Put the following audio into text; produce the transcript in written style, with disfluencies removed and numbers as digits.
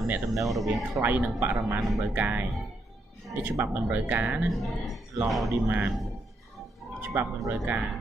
នាក់ទំនងរវាងថ្លៃនិងបរិមាណតម្រូវការនេះច្បាប់តម្រូវការណា law of demand ច្បាប់តម្រូវការ។